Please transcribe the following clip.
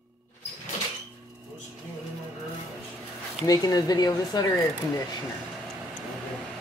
What's it doing in my garage? Making a video of this other air conditioner. Okay.